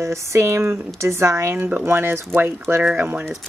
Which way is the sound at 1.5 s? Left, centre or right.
Right.